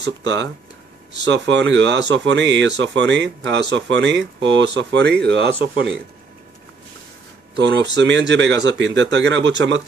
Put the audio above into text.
우습다. Sofoni, 으아 소포니, 이 소포니, 하 소포니, 호 소포니, 으아 소포니. 돈 없으면 집에 가서 빈대떡이나 부쳐 먹자.